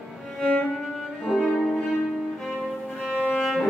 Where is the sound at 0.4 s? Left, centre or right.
Centre.